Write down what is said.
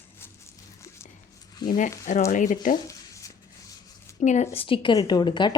ഇങ്ങനെ റോൾ ചെയ്തിട്ട് ഇങ്ങനെ സ്റ്റിക്കർ ഇട്ട് കൊടുക്കുക കേട്ടോ.